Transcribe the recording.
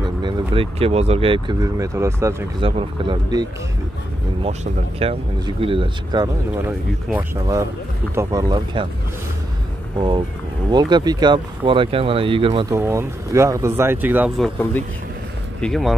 Endi bir ikki bozorga ayb kelib yurmay turasizlar, chunki заправка lar bek, endi mashinalar kam, endi Jigulilar chiqqan, endi mana yuk mashinalar, pul toparlar kam. Xo'p, Volga pikap bor ekan, mana 2410. U yoqda Zaychikda обзор qildik. Keyin mana.